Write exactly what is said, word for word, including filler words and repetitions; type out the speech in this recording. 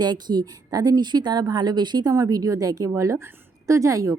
দেখে, তাদের নিশ্চয়ই তারা ভালোবেসেই তো আমার ভিডিও দেখে বলো। তো যাই হোক।